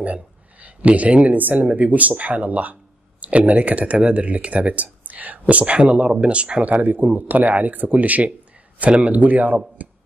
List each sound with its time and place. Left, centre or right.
0.0 s speech: right
7.1 s speech: right
9.8 s a sound: right